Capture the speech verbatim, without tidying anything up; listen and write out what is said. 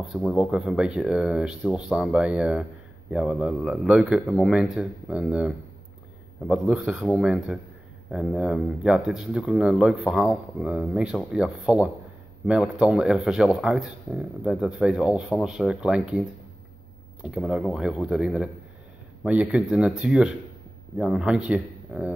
Af en toe moeten we ook even een beetje uh, stilstaan bij uh, ja, leuke momenten en uh, wat luchtige momenten. En um, ja, dit is natuurlijk een uh, leuk verhaal. Uh, meestal ja, vallen melktanden er vanzelf uit. Uh, dat, dat weten we alles van als uh, klein kind. Ik kan me dat ook nog heel goed herinneren. Maar je kunt de natuur ja, een handje uh,